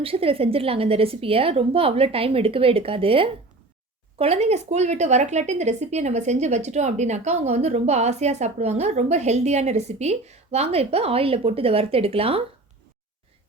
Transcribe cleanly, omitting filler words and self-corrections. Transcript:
நிமிஷத்தில் செஞ்சிடலாங்க இந்த ரெசிபியை. ரொம்ப அவ்வளோ டைம் எடுக்கவே எடுக்காது. குழந்தைங்க ஸ்கூல் விட்டு வரக்கலாட்டி இந்த ரெசிபியை நம்ம செஞ்சு வச்சுட்டோம் அப்படின்னாக்கா அவங்க வந்து ரொம்ப ஆசையாக சாப்பிடுவாங்க. ரொம்ப ஹெல்த்தியான ரெசிபி. வாங்க இப்போ ஆயிலில் போட்டு இதை வறுத்து எடுக்கலாம்.